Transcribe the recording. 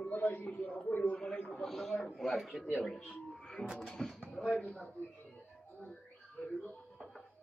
Подожди, обои его маленько покрываем. Влад, что делаешь? Давай.